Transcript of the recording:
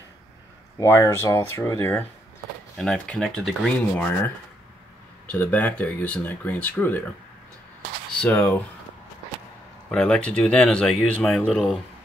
Wires all through there, and I've connected the green wire to the back there using that green screw there. So what I like to do then is I use my little